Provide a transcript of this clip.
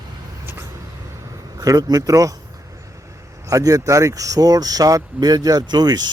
ખેડૂત મિત્રો, આજે તારીખ 16/7/2024.